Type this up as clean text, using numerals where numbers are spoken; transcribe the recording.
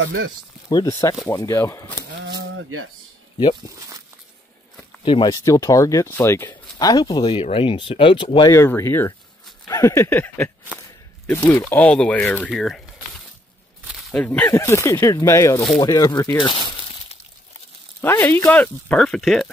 I missed. Where'd the second one go? Yes. Yep. Dude, my steel target's like, I hopefully it rains. Oh, it's way over here. It blew it all the way over here. There's mayo the whole way over here. Oh yeah, you got it. Perfect hit.